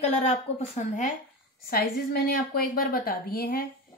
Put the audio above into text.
Colour आपको पसंद है। साइजेस मैंने आपको एक बार बता दिए हैं।